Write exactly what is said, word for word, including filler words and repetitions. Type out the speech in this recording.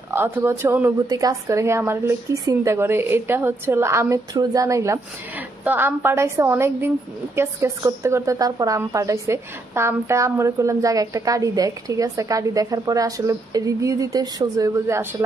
অথবা হচ্ছে অনুভূতি কাজ করে, হে আমার কি চিন্তা করে, এটা হচ্ছে হলো আমের থ্রু জানাইলাম। তো আম পাঠাইছে অনেকদিন কেস কেস করতে করতে তারপর আম পাঠাইছে। তা আমটা আম্মুরে করলাম জায়গা একটা কাড়ি দেখ, ঠিক আছে। কাড়ি দেখার পরে আসলে রিভিউ দিতে সোজা হইব যে আসলে।